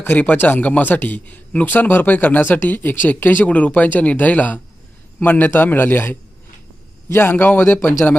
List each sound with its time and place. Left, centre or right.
0.0 s a man's voice: left